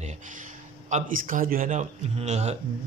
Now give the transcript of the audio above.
हैं। अब इसका जो है ना।